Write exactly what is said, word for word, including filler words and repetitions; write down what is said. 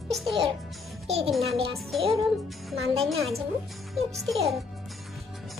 Yapıştırıyorum. Bir dilimden biraz sürüyorum. Mandalina ağacımı yapıştırıyorum.